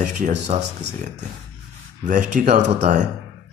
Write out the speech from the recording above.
व्यष्टि अर्थशास्त्र किसे कहते हैं? व्यष्टि का अर्थ होता है।